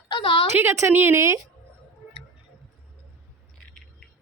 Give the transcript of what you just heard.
ঠিক আছে, নিয়ে নে।